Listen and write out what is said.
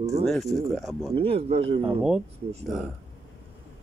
Ты знаешь, что такое ОМОН? Мне даже ОМОН? Смешно. Да.